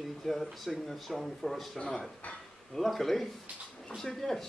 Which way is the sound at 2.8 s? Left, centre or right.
Centre.